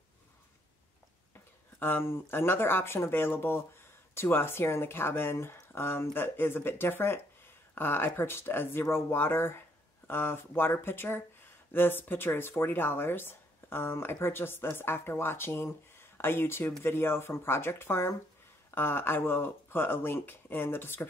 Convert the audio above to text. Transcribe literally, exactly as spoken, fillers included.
Um, another option available to us here in the cabin um, that is a bit different. Uh, I purchased a zero water, uh, water pitcher. This pitcher is forty dollars. Um, I purchased this after watching a YouTube video from Project Farm. Uh, I will put a link in the description.